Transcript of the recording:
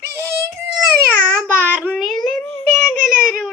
പിന്നെ ഞാൻ പറഞ്ഞില്ല എന്തെങ്കിലും ഒരു.